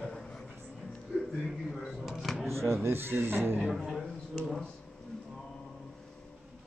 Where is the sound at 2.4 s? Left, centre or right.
Right.